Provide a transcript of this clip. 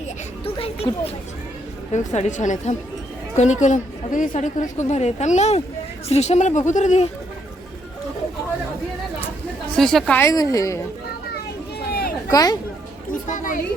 तू घालती. हे बघ, साडी छान आहे. थांब, कणिकलम. अगं, ही साडी खरंच खूप भारी आहे. थांब ना श्रीषा, मला बघू तर दे. श्रीषा, काय ग हे? काय?